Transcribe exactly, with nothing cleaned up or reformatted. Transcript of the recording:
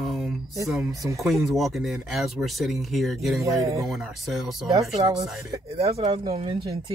Um, some some queens walking in as we're sitting here getting ready to go in our cell. So I'm actually That's what I was. excited. That's what I was gonna mention too.